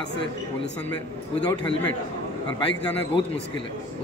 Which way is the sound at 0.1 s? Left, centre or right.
Left.